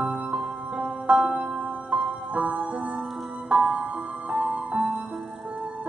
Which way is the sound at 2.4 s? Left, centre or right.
Right.